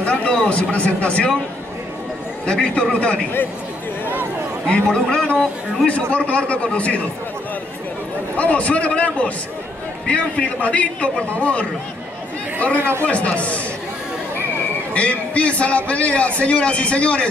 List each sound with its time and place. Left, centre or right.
0.0 s speech: left
2.4 s a man's voice: left
4.6 s a man's voice: left
8.4 s a man's voice: left
12.5 s a man's voice: left
15.0 s a man's voice: left